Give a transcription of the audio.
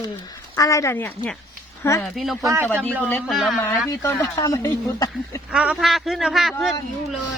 อะไรล่ะเนี่ย ฮะ พี่นพพลสวัสดีคุณเล็กผลไม้พี่ต้นน้าไม่อยู่ตัง เอาผ้าขึ้นเอาผ้าขึ้น เลย